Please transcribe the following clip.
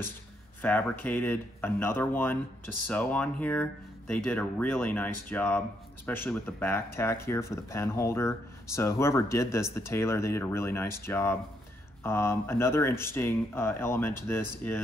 Fabricated another one to sew on here. They did a really nice job, especially with the back tack here for the pen holder. So whoever did this, the tailor, they did a really nice job. Another interesting element to this is